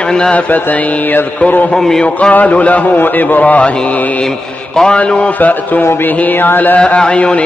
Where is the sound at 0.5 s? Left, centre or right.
Left.